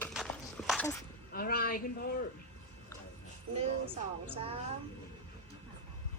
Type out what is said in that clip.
อะไรคุณพ่อ หนึ่งสองสาม